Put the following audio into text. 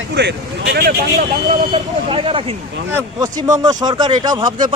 এখানে বাংলা ভাষার কোনো জায়গা রাখিনি। পশ্চিমবঙ্গ সরকার এটাও ভাবতে।